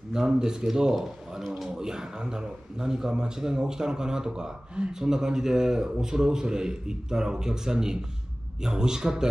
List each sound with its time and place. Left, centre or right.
0.1 s a man's voice: centre